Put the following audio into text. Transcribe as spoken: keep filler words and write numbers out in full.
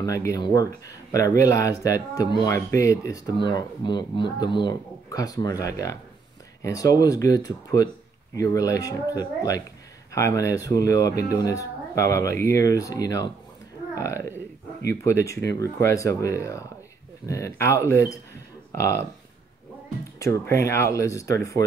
Not getting work. But I realized that the more I bid, is the more, more, more the more customers I got. And it's always good to put your relationships, like, hi, my name is Julio. I've been doing this blah, blah, blah years. You know, uh, you put that you need request of a, uh, an outlet. Uh, to repair an outlet is thirty-four.